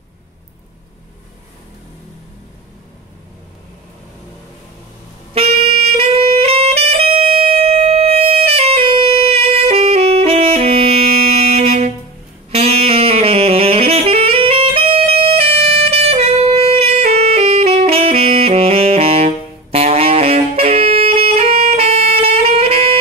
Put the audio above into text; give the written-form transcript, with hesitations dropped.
(no speech)